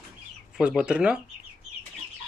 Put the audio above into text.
Fost bătrână?